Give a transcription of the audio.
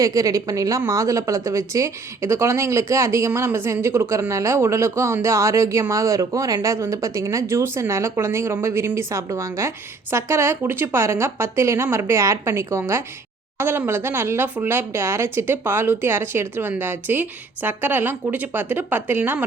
Ready பண்ணிடலாம். மாதுளை பழத்தை வச்சு இது குழந்தைங்களுக்கு அதிகமாக நம்ம செஞ்சு கொடுக்கறனால உடலுக்கும் வந்து ஆரோக்கியமாக இருக்கும். ரெண்டாவது வந்து பார்த்திங்கன்னா ஜூஸுனால குழந்தைங்க ரொம்ப விரும்பி சாப்பிடுவாங்க. சர்க்கரை குடிச்சு பாருங்கள், பத்தலைன்னா மறுபடியும் ஆட் பண்ணிக்கோங்க. மாதுளம்பழத்தை நல்லா ஃபுல்லாக இப்படி அரைச்சிட்டு பால் ஊற்றி அரைச்சி எடுத்துகிட்டு வந்தாச்சு. சர்க்கரைலாம் குடிச்சு பார்த்துட்டு பத்தலைன்னா.